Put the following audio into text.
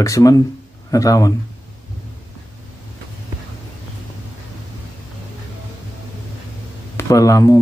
Lakshman Ravan. Palamu.